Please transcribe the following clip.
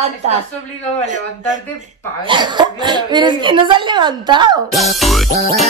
Estás obligado a levantarte para verlo, claro. Pero es que no se han levantado.